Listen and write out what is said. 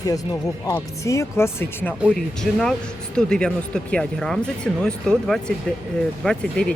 Знову в акції класична Original 195 грам за ціною 129.